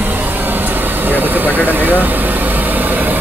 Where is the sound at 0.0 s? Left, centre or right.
Right.